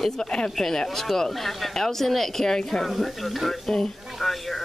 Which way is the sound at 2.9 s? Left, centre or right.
Centre.